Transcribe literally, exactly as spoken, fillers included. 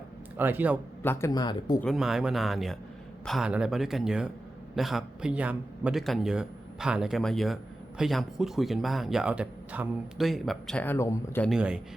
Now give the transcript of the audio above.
อะไรที่เรารักกันมาหรือปลูกต้นไม้มานานเนี่ยผ่านอะไรมาด้วยกันเยอะนะครับ พยายามมาด้วยกันเยอะ ผ่านอะไรกันมาเยอะ พยายามพูดคุยกันบ้าง อย่าเอาแต่ทำด้วยแบบใช้อารมณ์อย่าเหนื่อย